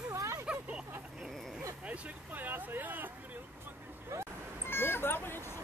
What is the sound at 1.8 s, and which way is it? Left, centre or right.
Vehicle, centre.